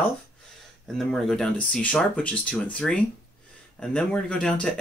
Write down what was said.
And then we're going to go down to C sharp, which is 2 and 3. And then we're going to go down to